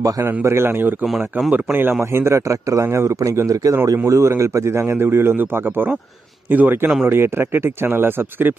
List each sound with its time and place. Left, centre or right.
0.2 s a man's voice: right
4.0 s a man's voice: right